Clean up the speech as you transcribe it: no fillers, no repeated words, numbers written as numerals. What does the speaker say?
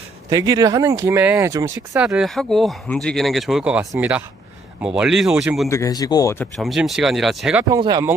대기를 하는 김에 좀 식사를 하고 움직이는 게 좋을 것 같습니다. 뭐 멀리서 오신 분도 계시고 어차피 점심시간이라 제가 평소에 안 먹는